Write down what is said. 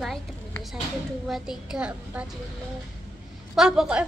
Item ini 1, 2, 3, 4, 5. Wah, pokoknya.